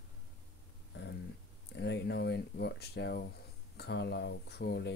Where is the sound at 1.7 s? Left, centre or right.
Left.